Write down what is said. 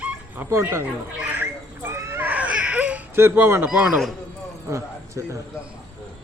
அப்பா வந்துட்டாங்க. சரி, போக வேண்டாம், போக வேண்டாம், விடு. ஆ சரி. ஆ.